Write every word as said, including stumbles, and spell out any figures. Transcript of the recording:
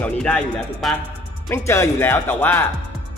เหล่านี้ได้อยู่แล้วถูกปะแม่งเจออยู่แล้วแต่ว่า